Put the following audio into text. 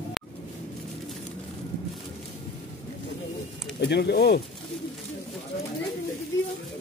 Oh.